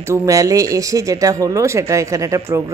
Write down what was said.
তো ম্যালে এসে যেটা হলো সেটা এখানে একটা প্রোগ্রাম।